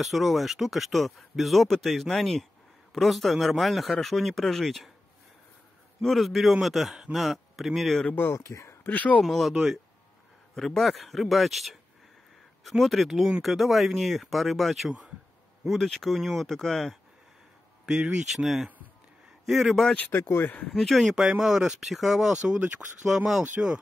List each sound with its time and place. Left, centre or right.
0.0 s speech: centre
6.0 s speech: centre
8.1 s speech: left
8.5 s speech: left
8.8 s speech: left
9.2 s speech: centre
9.5 s speech: centre
10.5 s speech: centre
17.8 s speech: centre